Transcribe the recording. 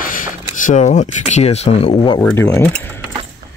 So, if you're curious on what we're doing,